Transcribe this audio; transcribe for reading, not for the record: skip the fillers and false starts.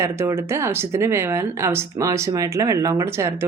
ചേർത്ത് കൊടുത്ത് ആവശ്യത്തിന് വേവാൻ ആവശ്യമായിട്ടുള്ള വെള്ളവും കൂടെ ചേർത്ത്.